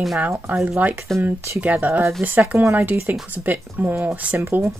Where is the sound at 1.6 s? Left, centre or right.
Right.